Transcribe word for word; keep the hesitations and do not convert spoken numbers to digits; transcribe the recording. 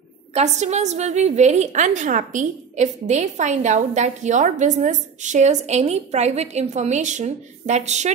Customers will be very unhappy if they find out that your business shares any private information that should